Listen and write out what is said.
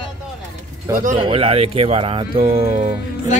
$2, qué barato.